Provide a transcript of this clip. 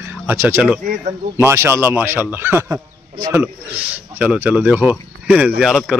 अच्छा चलो, माशाअल्लाह माशाअल्लाह। चलो चलो चलो, देखो ज़ियारत करो।